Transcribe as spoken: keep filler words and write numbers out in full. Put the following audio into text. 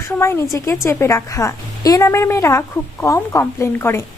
সময় নিজেকে চেপে রাখা। এ নামের মেয়েরা খুব কম কমপ্লেন করে।